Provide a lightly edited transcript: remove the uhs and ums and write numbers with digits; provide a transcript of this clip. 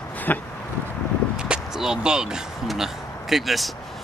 It's a little bug. I'm gonna keep this.